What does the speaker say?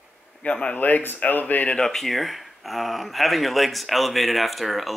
I got my legs elevated up here. Having your legs elevated after a